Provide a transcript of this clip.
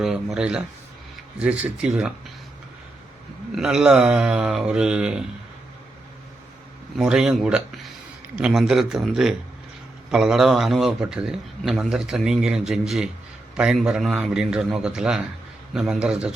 முறையில் இது சித்தி பெறும். நல்ல ஒரு முறையும் கூட. இந்த மந்திரத்தை வந்து பல தடவை அனுபவப்பட்டது. இந்த மந்திரத்தை நீங்களும் செஞ்சு பயன்பெறணும் அப்படின்ற நோக்கத்தில் இந்த மந்திரத்தை.